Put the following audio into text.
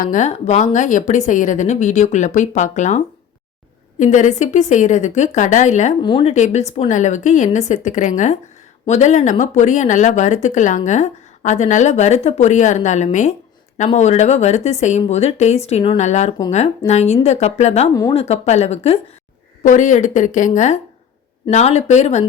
வாங்க எப்படி செய்கிறதுன்னு வீடியோக்குள்ளே போய் பார்க்கலாம். இந்த ரெசிபி செய்கிறதுக்கு கடாயில் 3 டேபிள் ஸ்பூன் அளவுக்கு எண்ணெய் சேர்த்துக்கிறேங்க. முதல்ல நம்ம பொரியை நல்லா வறுத்துக்கலாங்க. அது நல்லா வறுத்த பொரியாக இருந்தாலுமே நம்ம ஒரு தடவை வறுத்து செய்யும்போது டேஸ்ட் இன்னும் நல்லாயிருக்குங்க. நான் இந்த கப்பில் தான் 3 கப் அளவுக்கு பொரி எடுத்திருக்கேங்க. 4 பேர் வந்து.